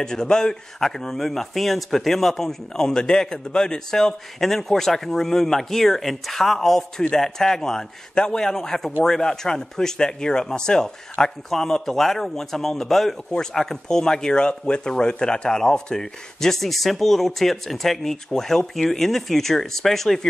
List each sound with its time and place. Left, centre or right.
0.0 s speech: centre